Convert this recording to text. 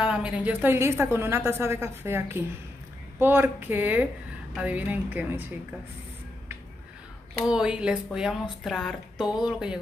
Nada, miren, yo estoy lista con una taza de café aquí. Porque, adivinen qué, mis chicas. Hoy les voy a mostrar todo lo que llegó.